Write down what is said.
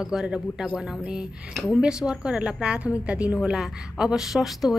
गरेर बुट्टा बनाउने। Home base वर्करहरूलाई प्राथमिकता दिनुहोला। अब सस्तो।